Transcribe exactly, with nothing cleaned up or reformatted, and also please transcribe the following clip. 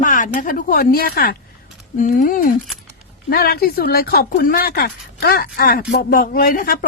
บาทนะคะ ทุกคนเนี่ยค่ะ อืม น่ารักที่สุดเลยขอบคุณมากค่ะ ก็อ่ะบอกบอกเลยนะคะ